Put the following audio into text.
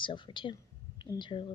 Silver too. And her little.